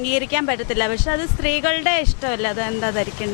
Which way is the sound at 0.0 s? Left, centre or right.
Left.